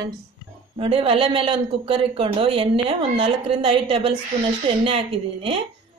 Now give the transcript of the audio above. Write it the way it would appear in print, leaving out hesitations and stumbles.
ನೋಡಿ, ಒಲೆ ಮೇಲೆ ಒಂದು ಕುಕ್ಕರ್ ಇಟ್ಕೊಂಡು ಎಣ್ಣೆ ಒಂದು 4ರಿಂದ 5 ಟೇಬಲ್ ಸ್ಪೂನಷ್ಟು ಎಣ್ಣೆ ಹಾಕಿದ್ದೀನಿ.